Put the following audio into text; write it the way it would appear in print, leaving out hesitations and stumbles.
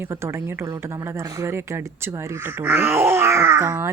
ഒക്കെ തുടങ്ങിയിട്ടുള്ളൂ കേട്ടോ. നമ്മുടെ വിറക് വരെയൊക്കെ അടിച്ചു വാരിയിട്ടിട്ടുള്ളൂ. കാല്.